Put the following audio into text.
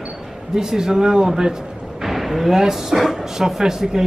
This is a little bit less sophisticated.